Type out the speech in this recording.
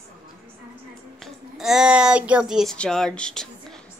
Guilty as charged.